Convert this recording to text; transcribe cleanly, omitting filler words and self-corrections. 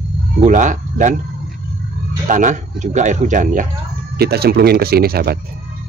Gula dan tanah juga air hujan ya. Kita cemplungin ke sini sahabat.